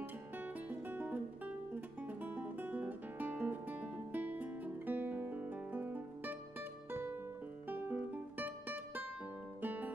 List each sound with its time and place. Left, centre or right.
0.0 s music: right
7.6 s music: right